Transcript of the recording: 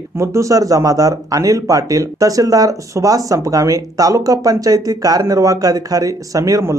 ಮುದ್ದುಸರ್ ಜಮಾದಾರ್, ಅನಿಲ್ ಪಾಟೀಲ್, ತಹಸೀಲ್ದಾರ್ ಸುಭಾಷ್ ಸಂಪಗಾವಿ, ತಾಲೂಕಾ ಪಂಚಾಯಿತಿ ಕಾರ್ಯನಿರ್ವಾಹಕ ಅಧಿಕಾರಿ ಸಮೀರ್ ಮುಲ್ಲಾ.